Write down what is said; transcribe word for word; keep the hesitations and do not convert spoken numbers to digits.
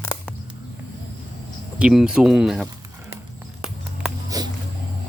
กิมซุงนะครับ